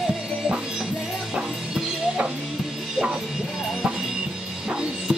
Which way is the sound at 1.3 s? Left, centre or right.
Centre.